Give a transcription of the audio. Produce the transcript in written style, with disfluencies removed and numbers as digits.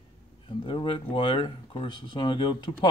And the red wire, of course, is going to go to